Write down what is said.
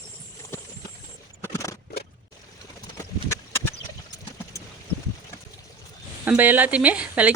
நம்ம எல்லாத்தையுமே விளக்கி.